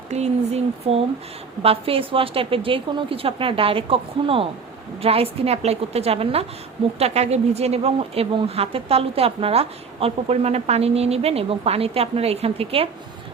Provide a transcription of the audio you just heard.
Cleansing foam বা face wash টাইপের যে কোনো কিছু আপনারা ডাইরেক্ট কখনো ড্রাই স্কিনে অ্যাপ্লাই করতে যাবেন না। মুখটাকে আগে ভিজিয়ে নেবেন এবং হাতের তালুতে আপনারা অল্প পরিমাণে পানি নিয়ে নেবেন এবং পানিতে আপনারা এখান থেকে